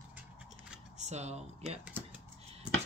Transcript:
So, yep.